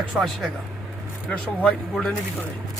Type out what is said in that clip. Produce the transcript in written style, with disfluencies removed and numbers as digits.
180 টাকা। এটা সব হোয়াইট গোল্ডেনের ভিতরে।